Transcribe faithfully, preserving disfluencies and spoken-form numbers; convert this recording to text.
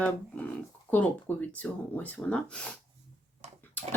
Коробку від цього. Ось вона.